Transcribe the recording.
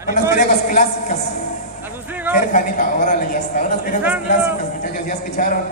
Unas periacos clásicas. K'éri janipa, órale, ya está. Unas periacos clásicas, muchachos, ya escucharon.